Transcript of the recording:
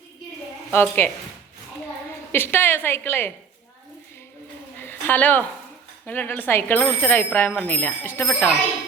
Okay, ഇഷ്ടമായോ cycle? Hello, നിങ്ങൾ രണ്ടാളും സൈക്കിളിനെ കുറിച്ചൊരു അഭിപ്രായം പറഞ്ഞില്ല, ഇഷ്ടപ്പെട്ടോ?